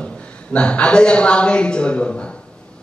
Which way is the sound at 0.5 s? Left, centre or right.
Centre.